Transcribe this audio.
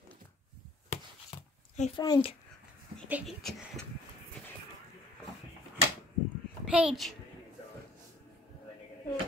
Hey friend. Hey Paige. Paige.